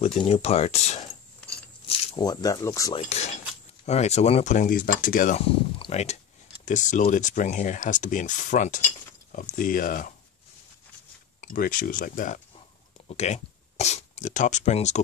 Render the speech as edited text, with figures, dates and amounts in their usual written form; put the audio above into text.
With the new parts, what that looks like. Alright, so when we're putting these back together, right, this loaded spring here has to be in front of the brake shoes like that. Okay, the top springs go